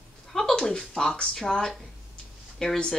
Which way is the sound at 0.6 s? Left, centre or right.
Centre.